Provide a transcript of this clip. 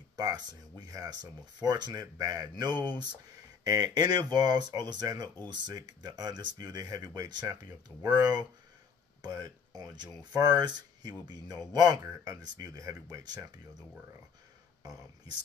Boxing. We have some unfortunate bad news, and it involves Oleksandr Usyk, the undisputed heavyweight champion of the world. But on June 1st, he will be no longer undisputed heavyweight champion of the world. He's